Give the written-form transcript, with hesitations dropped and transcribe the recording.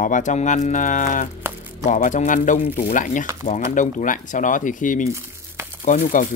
Bỏ vào trong ngăn đông tủ lạnh nhá, bỏ ngăn đông tủ lạnh. Sau đó thì khi mình có nhu cầu sử